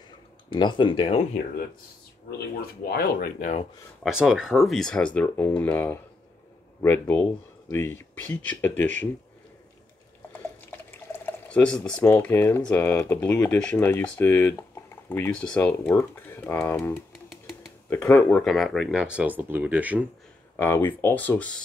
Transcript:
Nothing down here that's really worthwhile right now. I saw that Harvey's has their own Red Bull, the Peach Edition. So this is the small cans. The blue edition we used to sell at work. The current work I'm at right now sells the blue edition. We've also